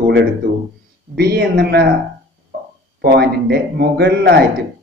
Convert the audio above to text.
Tool എടുത്തു. B എന്നുള്ള പോയിന്റിന്റെ മുകളിലായിട്ട്.